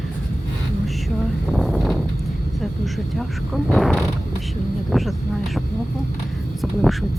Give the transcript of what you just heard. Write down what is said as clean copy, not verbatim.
Тому що це дуже тяжко, коли ще не дуже знаєш мову, особливо.